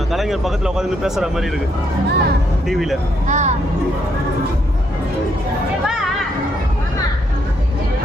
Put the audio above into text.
கலைஞர் பக்கத்தில் உட்காந்து பேசுகிற மாதிரி இருக்கு டிவியில்.